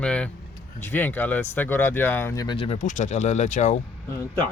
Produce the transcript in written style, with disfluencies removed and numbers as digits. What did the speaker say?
Dźwięk, ale z tego radia nie będziemy puszczać, ale leciał. Tak.